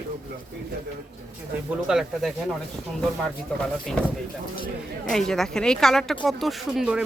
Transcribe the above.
এই ব্লু কালারটা দেখেন, অনেক সুন্দর মার্জিত কালার প্রিন্ট হবে এটা। এই যে দেখেন, এই কালারটা কত সুন্দর।